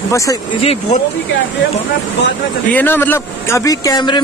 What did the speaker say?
बस ये बहुत ये ना मतलब अभी कैमरे।